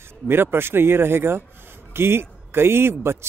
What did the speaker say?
मेरा प्रश्न ये रहेगा कि कई बच्चे।